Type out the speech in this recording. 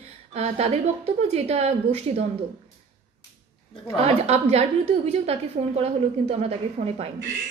তাদের বক্তব্য যে এটা গোষ্ঠীদ্বন্দ্ব। আর যার বিরুদ্ধে অভিযোগ তাকে ফোন করা হলো, কিন্তু আমরা তাকে ফোনে পাইনি।